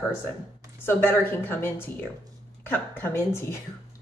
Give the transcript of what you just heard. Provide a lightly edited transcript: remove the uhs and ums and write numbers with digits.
Person. So better can come into you. Come into you.